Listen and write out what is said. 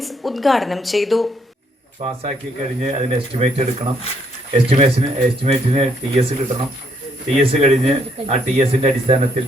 ഉദ്ഘാടനം ചെയ്തു. പാസ്സാക്കി കഴിഞ്ഞ് അതിന് എസ്റ്റിമേറ്റ് എടുക്കണം. എസ്റ്റിമേറ്റിന് TS കിട്ടണം. TS കഴിഞ്ഞ് ആ TSന്റെ അടിസ്ഥാനത്തിൽ.